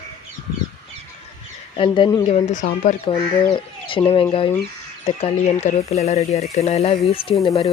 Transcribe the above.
And then இங்கே வந்து சாம்பாருக்கு வந்து சின்ன வெங்காயம், தக்காளி அண்ட் கருவேப்பிலை எல்லாம் ரெடியாக இருக்குது. நான் எல்லா வேஸ்ட்டையும் இந்த மாதிரி.